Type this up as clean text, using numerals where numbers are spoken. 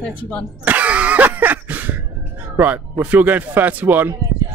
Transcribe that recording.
31. Right, well, if you're going for 31,